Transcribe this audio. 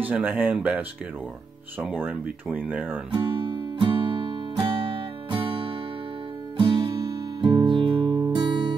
In a handbasket or somewhere in between there. And.